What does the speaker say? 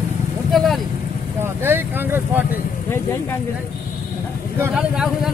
Jai Congress party. Jai Congress. Rahul.